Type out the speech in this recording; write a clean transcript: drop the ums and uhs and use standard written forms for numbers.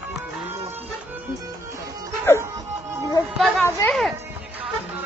रास्ता कहाँ से?